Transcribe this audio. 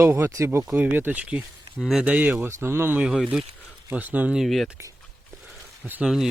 Довго ці бокові веточки не дає, в основному його йдуть основні ветки. Основні.